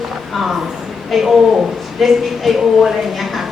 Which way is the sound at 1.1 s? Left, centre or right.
Centre.